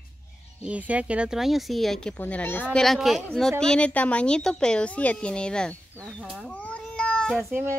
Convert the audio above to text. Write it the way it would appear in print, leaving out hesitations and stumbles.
Y sea que el otro año sí hay que poner a la escuela, aunque no tiene tamañito, pero sí ya tiene edad. Ajá. Si así me